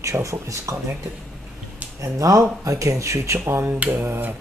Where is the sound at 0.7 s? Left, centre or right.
Right.